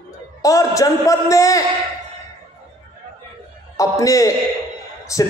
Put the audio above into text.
और जनपद ने अपने।